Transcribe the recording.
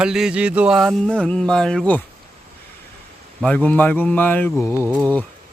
팔리지도 않는 말구. 말구 말구 말구.